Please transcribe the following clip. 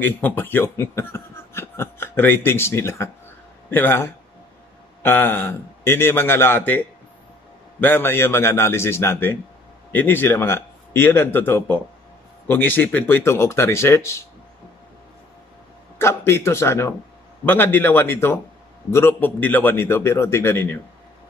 Mo pa yung ratings nila. Di ba? Ini mga lati. Ba yung mga analysis natin? Ini sila mga, iyon ang totoo po. Kung isipin po itong Octa Research, kampi ito sa ano, mga dilawan ito, group of dilawan ito, pero tingnan ninyo.